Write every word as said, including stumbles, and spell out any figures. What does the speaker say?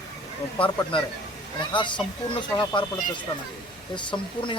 पार पडणार आहे. आणि हा संपूर्ण सोहळा पार पडत असताना हे संपूर्ण.